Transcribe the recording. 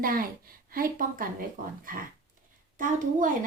ได้ให้ป้องกันไว้ก่อนค่ะ เก้าถ้วย